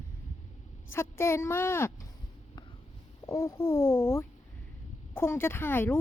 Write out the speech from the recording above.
ชัดเจนมาก โอ้โห คงจะถ่ายรูป